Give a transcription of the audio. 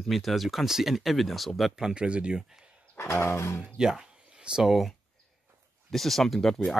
Meters, you can't see any evidence of that plant residue. Yeah, so this is something that we